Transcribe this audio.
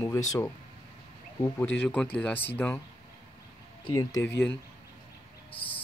Mauvais sorts, pour vous protéger contre les accidents qui interviennent.